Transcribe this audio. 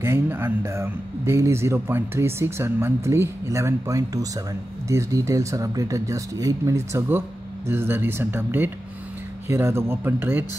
Gain and daily 0.36 and monthly 11.27. These details are updated just 8 minutes ago. This is the recent update. Here are the open trades.